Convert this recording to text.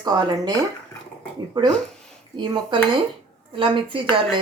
వేసుకోవాలండి. ఇప్పుడు ఈ ముక్కల్ని ఇలా మిక్సీ జార్లో.